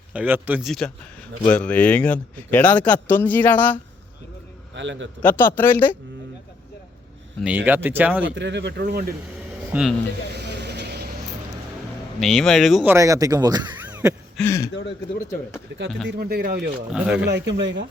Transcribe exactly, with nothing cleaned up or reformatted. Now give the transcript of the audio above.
അത് കത്തും ചെയ്യില്ല വെറുതെ കത്ത്- എടാ, അത് കത്തൊന്നും ചെയ്യില്ലാടാ. എല്ലാം കത്തും. കത്തും അത്ര വലുത്? നീ കത്തിച്ചാ മതി. പത്ത് രൂപ പെട്രോൾ വേണ്ടി വരും. ഉം. നീ മെഴുകും കൊറേ കത്തിക്കുമ്പോ. ഇത് കത്തി തീരുമാനത്തേക്ക് രാവിലെ നമ്മൾ അയക്കുമ്പോഴേക്കാ.